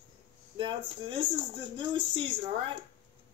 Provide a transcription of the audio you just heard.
Now, this is the new season, alright?